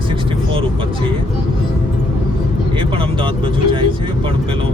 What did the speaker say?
64 ઉપર છીએ. એ પણ અમદાવાદ બાજુ જાય છે, પણ પેલો.